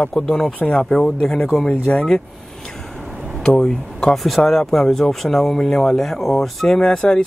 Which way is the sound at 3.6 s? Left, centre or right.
Centre.